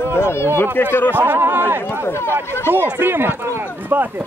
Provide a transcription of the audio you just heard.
Da, văd că ăștia roșii și până la jumătate. Tu, primul! Bate!